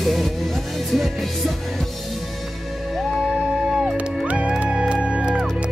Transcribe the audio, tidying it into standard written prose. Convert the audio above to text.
Unendlich sein.